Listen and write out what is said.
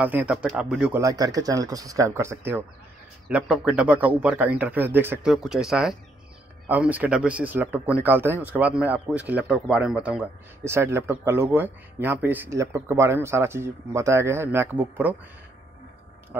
हैं तब तक आप वीडियो को लाइक करके चैनल को सब्सक्राइब कर सकते हो। लैपटॉप के डब्बा का ऊपर का इंटरफेस देख सकते हो, कुछ ऐसा है। अब हम इसके डब्बे से इस लैपटॉप को निकालते हैं, उसके बाद मैं आपको इसके लैपटॉप के बारे में बताऊंगा। इस साइड लैपटॉप का लोगो है, यहाँ पे इस लैपटॉप के बारे में सारा चीज़ बताया गया है, मैकबुक प्रो।